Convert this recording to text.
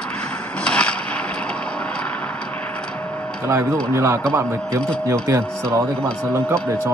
Cái này ví dụ như là các bạn phải kiếm thật nhiều tiền, sau đó thì các bạn sẽ nâng cấp để cho.